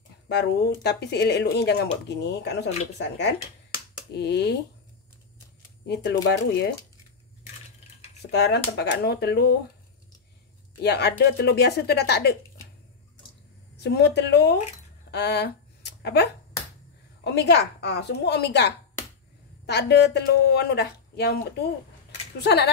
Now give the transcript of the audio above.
Baru, tapi seelok-eloknya jangan buat begini. Kak Noh selalu pesan kan. Okey. Ini telur baru ya. Sekarang tempat Kak Noh telur yang ada telur biasa tu dah tak ada. Semua telur apa? Omega. Semua omega. Tak ada telur anu dah. Yang tu susah nak.